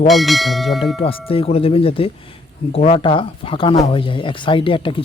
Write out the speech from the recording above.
জল দিতে হবে। জলটা একটু আস্তে করে দেবেন যাতে গোড়াটা ফাঁকা না হয়ে যায়, এক সাইডে একটা কিছু।